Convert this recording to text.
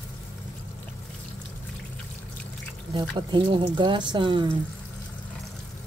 Dapat hinuhugasan.